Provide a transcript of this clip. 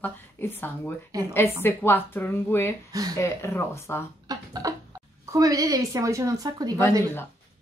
Il sangue. Il È rosa. S4 Ngue è rosa. Come vedete vi stiamo dicendo un sacco di cose. Vanilla.